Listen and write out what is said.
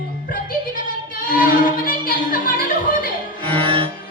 ಪ್ರತಿದಿನದಂತೆ ಅವರ ಮನೆ ಕೆಲಸ ಮಾಡಲು ಹೋದೆ.